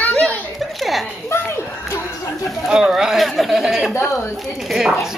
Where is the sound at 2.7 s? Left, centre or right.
Centre.